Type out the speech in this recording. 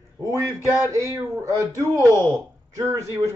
We've got a dual jersey, which